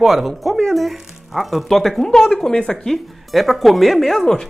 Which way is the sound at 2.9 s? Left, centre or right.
Centre.